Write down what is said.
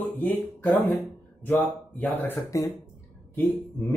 तो ये क्रम है जो आप याद रख सकते हैं कि।